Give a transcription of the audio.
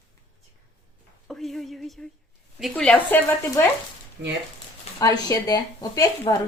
Ой-ой-ой. Вікуля, все в АТБ? Нет. А ще де? Опять в.